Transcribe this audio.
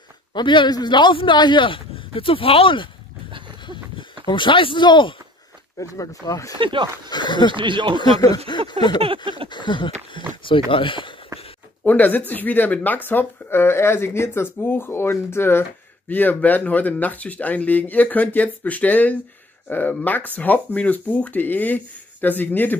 Mami, wir müssen laufen da hier. Bin zu faul. Warum scheißen so? Werd ich immer gefragt. Ja, verstehe ich auch gerade nicht. Ist doch egal. Und da sitze ich wieder mit Max Hopp. Er signiert das Buch und wir werden heute eine Nachtschicht einlegen. Ihr könnt jetzt bestellen, maxhopp-buch.de, das signierte